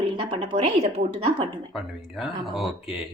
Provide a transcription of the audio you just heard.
தான் பண்ண போகிறேன். இதை போட்டு தான் பண்ணுவேன். பண்ணுவீங்க. ஓகே.